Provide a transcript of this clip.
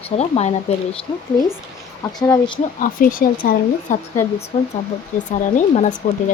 అక్షర, మా ఆయన పేరు Vishnu. Please Akshara Vishnu official ఛానల్ని సబ్స్క్రైబ్ చేసుకొని సపోర్ట్ చేస్తారని మనస్ఫూర్తిగా.